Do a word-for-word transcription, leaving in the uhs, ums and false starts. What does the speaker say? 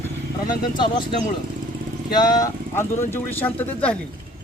रणांगण चालू असल्यामुळं ह्या आंदोलन जेवढी शांततेत झाली.